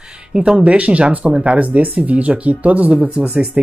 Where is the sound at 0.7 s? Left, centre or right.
Right.